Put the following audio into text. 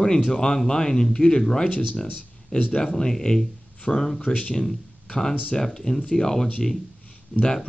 According to online, imputed righteousness is definitely a firm Christian concept in theology that